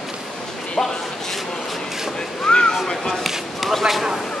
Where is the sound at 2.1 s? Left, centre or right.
Centre.